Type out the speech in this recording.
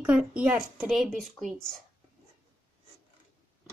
Iar trei biscuiți.